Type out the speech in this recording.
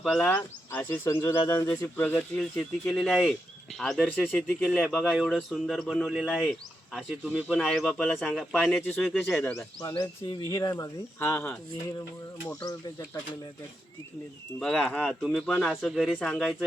बापाला अशी संजूदादा जशी प्रगतशील शेती केलेली आहे, आदर्श शेती केलेली आहे, बघा एवढं सुंदर बनवलेलं आहे. अशी तुम्ही पण आई बापाला सांगा. पाण्याची सोय कशी आहे दादा? पाण्याची विहीर आहे माझी. हा हा विहीर मोटर त्याच्यात टाकलेली आहे, त्या तिथून येते. बघा, हा तुम्ही पण असं घरी सांगायचं.